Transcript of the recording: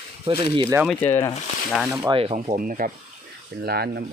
เพื่อสัตหีบแล้วไม่เจอนะครับร้านน้ำอ้อยของผมนะครับ เป็นร้านน้ำ